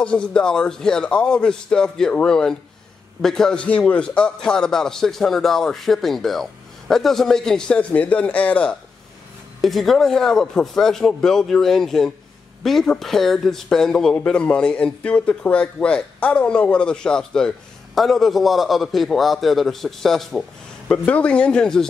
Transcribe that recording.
Thousands of dollars. He had all of his stuff get ruined because he was uptight about a $600 shipping bill. That doesn't make any sense to me. It doesn't add up. If you're going to have a professional build your engine, be prepared to spend a little bit of money and do it the correct way. I don't know what other shops do. I know there's a lot of other people out there that are successful, but building engines is